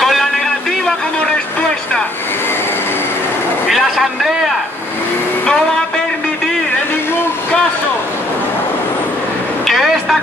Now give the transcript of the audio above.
Con la negativa como respuesta. Y la Asamblea no va a permitir en ningún caso que esta